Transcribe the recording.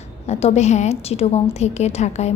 তবে হ্যাঁ, চিটাগং থেকে ঢাকায়।